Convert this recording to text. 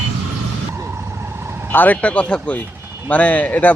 আরেকটা কথা কই, মানে এটা।